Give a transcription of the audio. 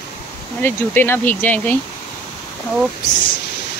मेरे जूते ना भीग जाएं कहीं। ओप्स।